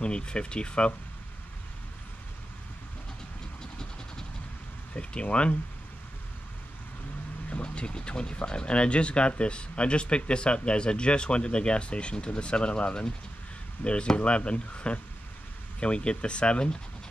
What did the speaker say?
We need 54. 51. Come on, take it 25. And I just got this. I just picked this up, guys. I just went to the gas station, to the 7-Eleven. There's 11. Can we get the 7?